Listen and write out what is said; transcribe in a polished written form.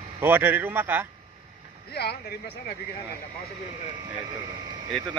Bawa dari rumah kah? Iya, dari mas sana bikin sana, nggak mau minum sana. Itu.